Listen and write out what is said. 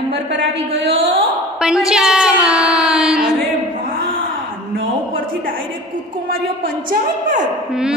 Number પર આવી ગયો? 55. અરે વાહ, 9 પરથી ડાયરેક્ટ કૂદકો માર્યો 55 પર.